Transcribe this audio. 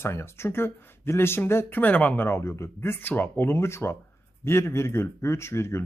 Yaz. Çünkü birleşimde tüm elemanları alıyordu. Düz çuval, olumlu çuval. 1,3,